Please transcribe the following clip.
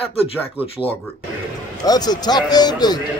at the Jacklich Law Group. That's a tough evening.